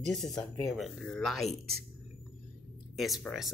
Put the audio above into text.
This is a very light espresso.